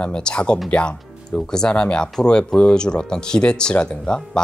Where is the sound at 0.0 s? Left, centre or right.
Centre.